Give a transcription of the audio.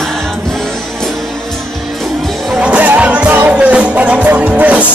Down the wrong way on a one-way.